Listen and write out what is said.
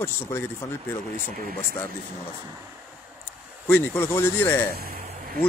Poi ci sono quelli che ti fanno il pelo, quelli sono proprio bastardi fino alla fine. Quindi quello che voglio dire è,